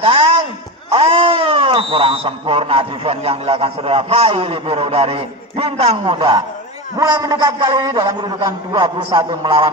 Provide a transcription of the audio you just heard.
Oh, kurang sempurna defense yang dilakukan saudara Fai libero dari Bintang Muda. Mulai mendekat kali ini dalam kedudukan 21 melawan.